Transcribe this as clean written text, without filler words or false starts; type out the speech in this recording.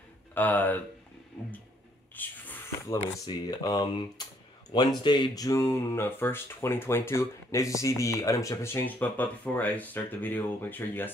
Let me see. Wednesday, June 1st, 2022. And as you see, the item shop has changed, but before I start the video, make sure you guys